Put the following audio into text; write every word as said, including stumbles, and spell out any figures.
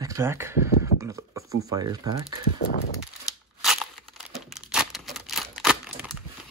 Next pack, another Foo Fighters pack.